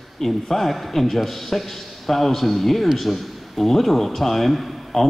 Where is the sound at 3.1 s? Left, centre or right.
Centre.